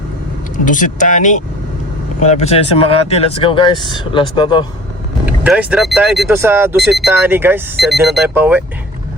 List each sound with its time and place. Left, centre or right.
0.5 s speech: left
5.2 s speech: centre